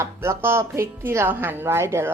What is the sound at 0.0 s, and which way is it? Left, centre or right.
Speech, right.